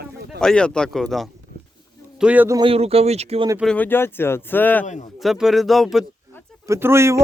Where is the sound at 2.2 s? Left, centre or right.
Centre.